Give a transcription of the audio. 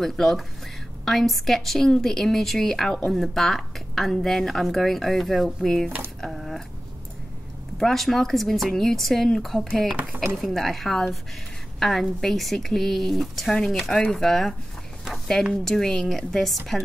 Blog. I'm sketching the imagery out on the back, and then I'm going over with brush markers, Winsor & Newton, Copic, anything that I have, and basically turning it over, then doing this.